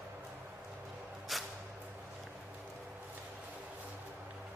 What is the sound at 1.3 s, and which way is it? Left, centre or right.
Music, centre.